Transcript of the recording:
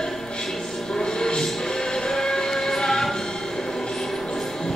Wszystko jeszcze.